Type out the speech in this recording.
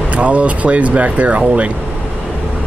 All those planes back there are holding.